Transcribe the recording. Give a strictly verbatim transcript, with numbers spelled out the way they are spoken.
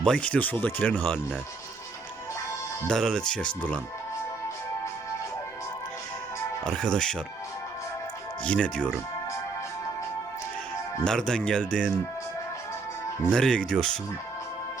Belki de soldakilerin haline, dalalet içerisinde olan. Arkadaşlar, yine diyorum. Nereden geldin, nereye gidiyorsun?